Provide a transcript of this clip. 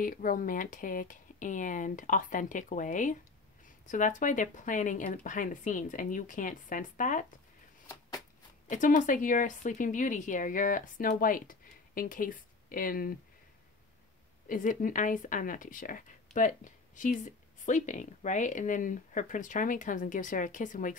Romantic and authentic way. So that's why they're planning and behind the scenes, and you can't sense that. It's almost like you're Sleeping Beauty here. You're Snow White encased in, is it in ice? I'm not too sure. But she's sleeping, right? And then her Prince Charming comes and gives her a kiss and wakes